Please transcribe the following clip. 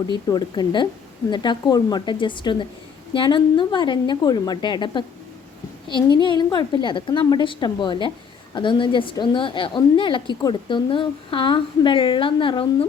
ഇട്ട് കൊടുക്കുന്നുണ്ട്. എന്നിട്ട് ആ കോഴിമുട്ട ജസ്റ്റ് ഒന്ന്, ഞാനൊന്ന് വരഞ്ഞ കോഴിമുട്ട അപ്പം എങ്ങനെയായാലും കുഴപ്പമില്ല, അതൊക്കെ നമ്മുടെ ഇഷ്ടം പോലെ. അതൊന്ന് ജസ്റ്റ് ഒന്ന് ഇളക്കി കൊടുത്തൊന്ന് ആ വെള്ള നിറമൊന്ന്.